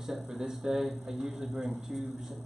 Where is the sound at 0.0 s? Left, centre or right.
Centre.